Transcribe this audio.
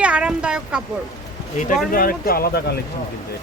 আরামদায়ক কাপড়। এটা কিন্তু আরেকটু আলাদা কালেকশন কিন্তু।